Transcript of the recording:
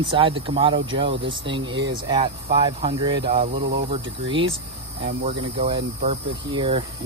Inside the Kamado Joe, this thing is at 500, a little over degrees, and we're gonna go ahead and burp it here.